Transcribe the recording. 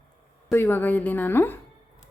so ಇವಾಗ ಇಲ್ಲಿ ನಾನು